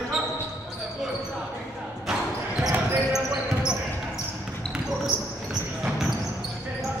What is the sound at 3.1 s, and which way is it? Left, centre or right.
Basketball bounce, centre.